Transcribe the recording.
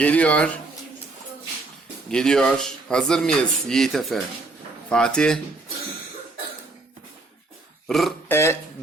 Geliyor. Geliyor. Hazır mıyız Yiğit Efe? Fatih. R, E,